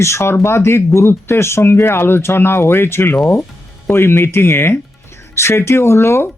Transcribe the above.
সর্বাধিক গুরুত্বের সঙ্গে আলোচনা হয়েছিল ওই মিটিংয়ে, সেটি হলো